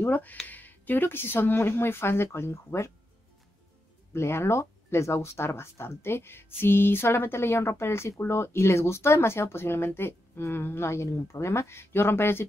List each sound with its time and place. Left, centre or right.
0.0 s speech: left
4.1 s speech: left